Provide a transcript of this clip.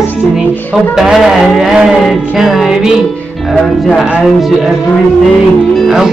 Destiny. How bad can I be? I do everything.